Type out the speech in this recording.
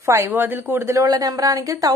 5 അതിൽ കൂടുതലുള്ള നമ്പർ ആണെങ്കിൽ.